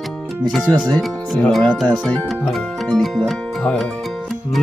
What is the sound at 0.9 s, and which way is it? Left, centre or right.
Speech, centre.